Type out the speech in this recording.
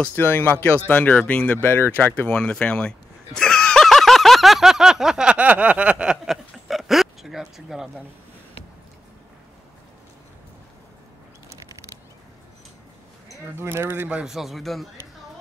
Stealing Makiel's thunder of being the better attractive one in the family. Check that out, Danny. They're doing everything by themselves. We've done.